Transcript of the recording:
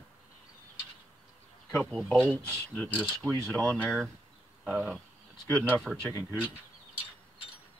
A couple of bolts that just squeeze it on there. It's good enough for a chicken coop.